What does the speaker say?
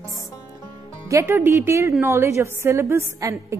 Get a detailed knowledge of syllabus and